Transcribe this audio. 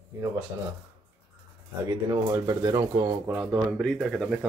Y no pasa nada. Aquí tenemos el verderón con las dos hembritas que también están.